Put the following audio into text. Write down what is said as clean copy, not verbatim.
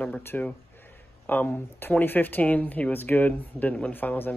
Number 2. 2015, he was good, didn't win Finals